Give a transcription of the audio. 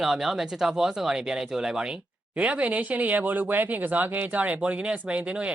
လာများမန်ချက်စတာဖော်ဆွန်ကနေပြန်လည်ကြိုလိုက်ပါတယ်။ UEFA Nation League ရဲ့ဗိုလ်လုပွဲအဖြစ်ကစားခဲ့ကြတဲ့ပေါ်တူဂီနဲ့စပိန်အသင်းတို့ရဲ့